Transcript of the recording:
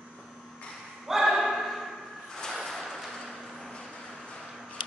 Waduh.